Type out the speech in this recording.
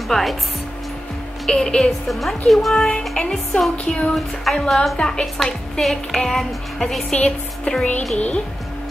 But it is the monkey one and it's so cute. I love that it's like thick and as you see it's 3D.